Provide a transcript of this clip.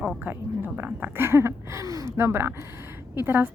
Ok, dobra, tak. Dobra. I teraz